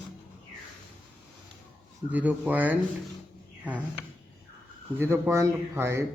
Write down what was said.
0 point, হ্যাঁ, 0.5।